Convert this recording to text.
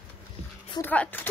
Il faudra tout.